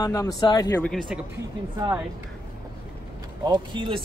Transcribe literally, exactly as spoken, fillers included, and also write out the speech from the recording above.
On the side here, we can just take a peek inside. All keyless.